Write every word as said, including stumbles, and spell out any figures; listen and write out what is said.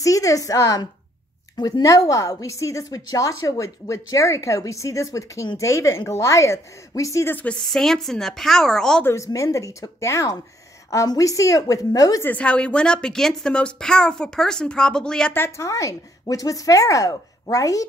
See this um, with Noah. We see this with Joshua, with, with Jericho. We see this with King David and Goliath. We see this with Samson, the power, all those men that he took down. Um, we see it with Moses, how he went up against the most powerful person probably at that time, which was Pharaoh, right?